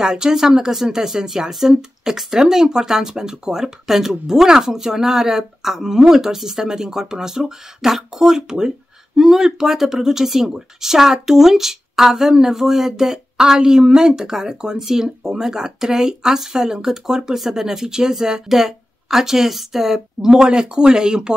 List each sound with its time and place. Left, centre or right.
0.0 s speech: centre